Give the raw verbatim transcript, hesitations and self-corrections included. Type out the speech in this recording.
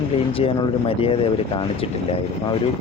Clean ചെയ്യാനുള്ളൊരു മര്യാദ അവർ കാണിച്ചിട്ടില്ലായിരുന്നു. ആ ഒരു.